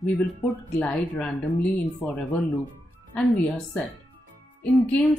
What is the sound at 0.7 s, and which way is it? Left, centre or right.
Speech, centre.